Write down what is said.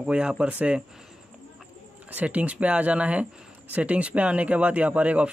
आपको यहाँ पर से सेटिंग्स पे आ जाना है। सेटिंग्स पे आने के बाद यहाँ पर एक ऑप्शन।